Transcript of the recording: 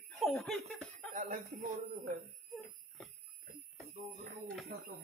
អូយ តែឡើងធ្ងន់ទៅ។